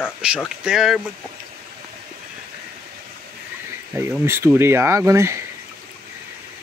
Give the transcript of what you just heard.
Choque térmico. Aí eu misturei a água, né?